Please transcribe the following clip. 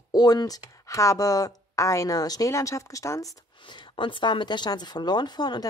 Und habe eine Schneelandschaft gestanzt. Und zwar mit der Stanze von Lawn Fawn und der